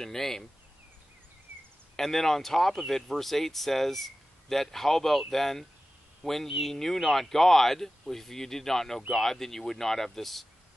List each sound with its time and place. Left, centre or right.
0.0 s speech: centre
1.5 s a sound: right
2.0 s speech: centre